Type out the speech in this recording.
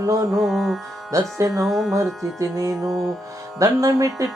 లోను దర్శనం మర్చితి నేను. దండమిట్టి.